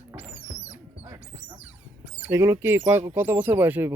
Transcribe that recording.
এগুলো কি কত বছর বয়স হইব?